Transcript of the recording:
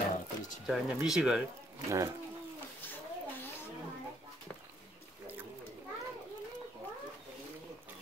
그렇지. 자, 이제 미식을. 네.